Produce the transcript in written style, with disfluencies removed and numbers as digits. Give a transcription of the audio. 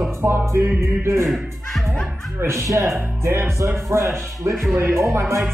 The fuck do you do? You're a chef. Damn, so fresh. Literally, all my mates.